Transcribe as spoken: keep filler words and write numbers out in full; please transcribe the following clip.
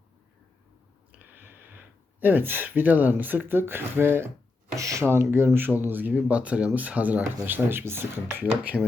Evet, vidalarını sıktık ve şu an görmüş olduğunuz gibi bataryamız hazır arkadaşlar. Hiçbir sıkıntı yok. Hemen